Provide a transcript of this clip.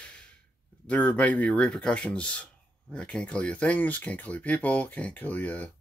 There may be repercussions. I can't kill you things, can't kill you people, can't kill you.